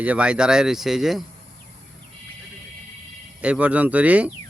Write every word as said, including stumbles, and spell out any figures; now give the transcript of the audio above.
এই যে ভাই দাঁড়ায় রয়েছে, এই যে এই পর্যন্তই।